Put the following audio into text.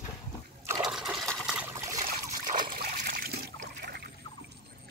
(no speech)